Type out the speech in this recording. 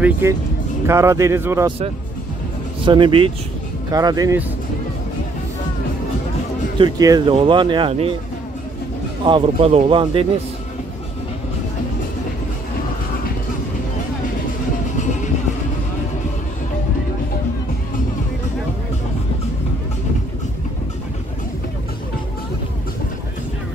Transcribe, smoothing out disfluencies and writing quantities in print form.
Tabii ki Karadeniz burası. Sunny Beach, Karadeniz. Türkiye'de olan, yani Avrupa'da olan deniz.